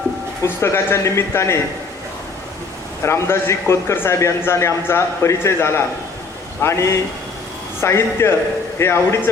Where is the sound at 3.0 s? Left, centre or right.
Left.